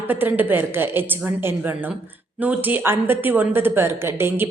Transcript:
42 പേർക്ക് H1N1ഉം 159 പേർക്ക് ഡെങ്കി.